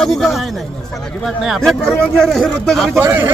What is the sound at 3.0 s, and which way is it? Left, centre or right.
Speech, right.